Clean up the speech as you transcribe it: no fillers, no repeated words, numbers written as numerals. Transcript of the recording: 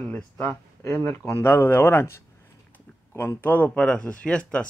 Está en el condado de Orange, con todo para sus fiestas.